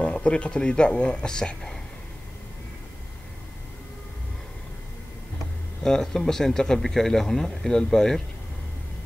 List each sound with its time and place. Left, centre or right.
0.0 s speech: centre
5.9 s speech: centre